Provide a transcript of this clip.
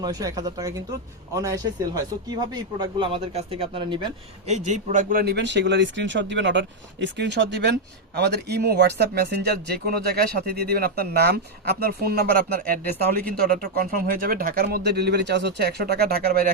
900, 1000 টাকা কিন্তু অনায়াসে সেল হয়। সো কিভাবে এই প্রোডাক্টগুলো আমাদের কাছ থেকে আপনারা নেবেন? এই যেই প্রোডাক্টগুলো নেবেন সেগুলোর স্ক্রিনশট দিবেন, অর্ডার স্ক্রিনশট দিবেন আমাদের ইমো, হোয়াটসঅ্যাপ, মেসেঞ্জার যে কোনো জায়গায়, সাথে দিয়ে দিবেন আপনার নাম, আপনার ফোন নাম্বার, আপনার অ্যাড্রেস, তাহলে কিন্তু অর্ডারটা কনফার্ম হয়ে যাবে। ঢাকার মধ্যে ডেলিভারি চার্জ হচ্ছে 100 টাকা, ঢাকার বাইরে।